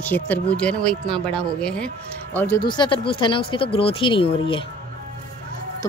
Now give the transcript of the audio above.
ये तरबूज जो है ना वो इतना बड़ा हो गया है, और जो दूसरा तरबूज था ना उसकी तो ग्रोथ ही नहीं हो रही है। तो।